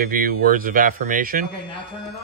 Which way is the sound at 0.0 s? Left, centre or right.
Right.